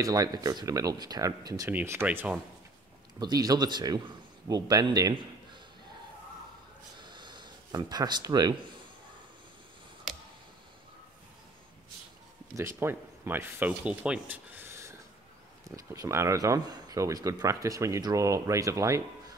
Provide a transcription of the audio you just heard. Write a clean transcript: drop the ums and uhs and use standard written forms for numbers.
Of light that go through the middle just continue straight on. But these other two will bend in and pass through this point, my focal point. Let's put some arrows on. It's always good practice when you draw rays of light.